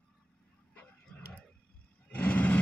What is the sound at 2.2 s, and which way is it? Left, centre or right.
Vehicle, left.